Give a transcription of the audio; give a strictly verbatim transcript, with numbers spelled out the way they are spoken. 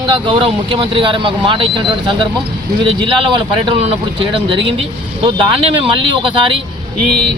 గౌరవ ముఖ్యమంత్రి గారు మాకు మాట ఇచ్చినటువంటి సందర్భం వివిధ జిల్లాల వాళ్ళ పర్యటనలు ఉన్నప్పుడు చేయడం జరిగింది. సో దాన్నే మేము మళ్ళీ ఒకసారి ఈ.